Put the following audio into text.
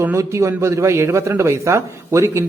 99 രൂപ 72 പൈസ. ഒരു